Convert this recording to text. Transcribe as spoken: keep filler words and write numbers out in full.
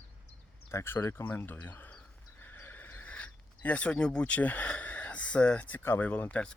Так що рекомендую. Я сьогодні в Бучі з цікавою волонтерською.